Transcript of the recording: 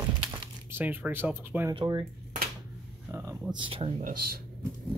Seems pretty self-explanatory. Let's turn this.